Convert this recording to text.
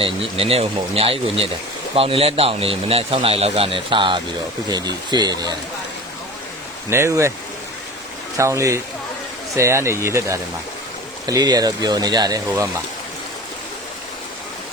နည်းနည်းမဟုတ်အများကြီးကိုညစ်တယ်။ပေါင်နေလဲတောင်းနေမနက်6နာရီလောက်ကနေထပြီးတော့အခုချိန်ထိရွှေ့နေရတယ်။နဲဦးပဲချောင်းလေး10ကနေရေလွတ်တာဒီမှာကလေးတွေကတော့ပျော်နေကြတယ်ဟိုဘက်မှာ။